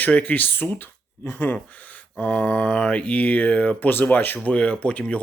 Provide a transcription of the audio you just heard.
Якийсь суд і позивач ви потім його.